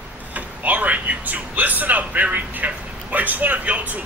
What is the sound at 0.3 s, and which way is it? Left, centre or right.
Speech, right.